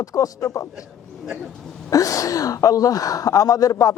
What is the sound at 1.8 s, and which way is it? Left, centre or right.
Speech, left.